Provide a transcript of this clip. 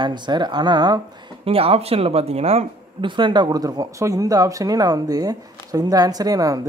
Answer. ஆனால் நீங்கள் ஆப்ஷனில் பார்த்தீங்கன்னா டிஃப்ரெண்ட்டாக கொடுத்துருக்கோம். ஸோ இந்த ஆப்ஷனையும் நான் வந்து, ஸோ இந்த ஆன்சரையும் நான் வந்து